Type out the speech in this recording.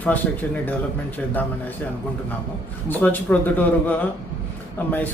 ఇన్ఫ్రాస్ట్రక్చర్ని development చేద్దామనేసి అనుకుంటున్నాము. స్వచ్ఛ ప్రొద్దుటూరుగా.